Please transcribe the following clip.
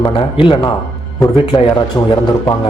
இல்லைன்னா ஒரு வீட்டில் யாராச்சும் இறந்துருப்பாங்க.